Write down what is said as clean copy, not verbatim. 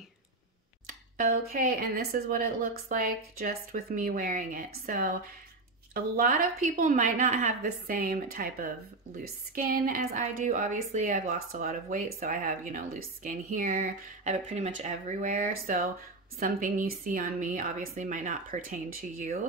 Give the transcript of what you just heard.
Okay, and this is what it looks like just with me wearing it. So a lot of people might not have the same type of loose skin as I do. Obviously, I've lost a lot of weight, so I have, you know, loose skin here. I have it pretty much everywhere. So something you see on me obviously might not pertain to you.